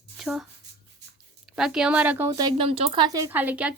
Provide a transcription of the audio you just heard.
જો, બાકી અમારા ઘઉં તો એકદમ ચોખ્ખા છે, ખાલી ક્યાંક.